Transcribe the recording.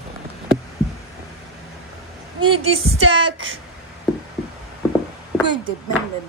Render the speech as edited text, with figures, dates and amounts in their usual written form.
Need stack.